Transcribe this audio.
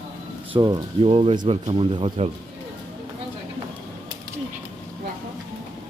So you always welcome on the hotel.